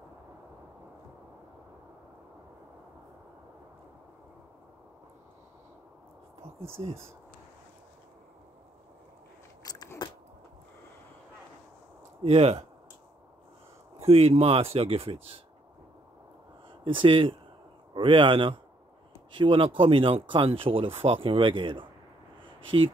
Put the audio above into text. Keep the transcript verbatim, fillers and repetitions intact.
Fuck is this? Yeah. Queen Marcia Griffiths. You see, Rihanna, she wanna come in and control the fucking reggae, you know. She